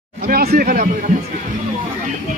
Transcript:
আমি আসি এখানে, আপনার এখানে আসি।